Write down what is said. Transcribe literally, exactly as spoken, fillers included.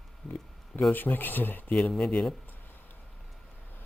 Görüşmek üzere diyelim, ne diyelim.